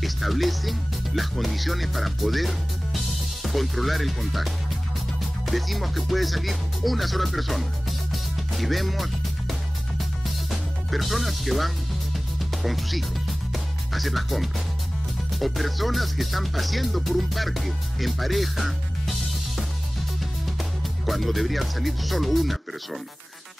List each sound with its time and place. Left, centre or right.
0.0 s speech: centre
8.1 s music: centre
21.0 s speech: centre